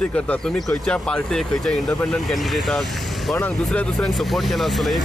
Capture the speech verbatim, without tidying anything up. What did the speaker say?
करता. तुमी खंयच्या पार्टेक, खंयच्या इंडिपेंडंट कॅन्डिडेटाक, कोणाक दुसऱ्या दुसऱ्यांक सपोर्ट केला आसतलो. एक.